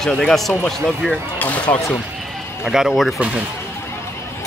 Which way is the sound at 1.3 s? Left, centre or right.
Left.